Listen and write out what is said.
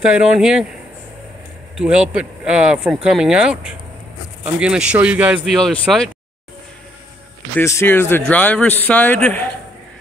On here to help it from coming out. I'm gonna show you guys the other side. This here is the driver's side.